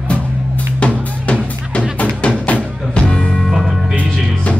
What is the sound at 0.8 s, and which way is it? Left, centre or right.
Drum, left.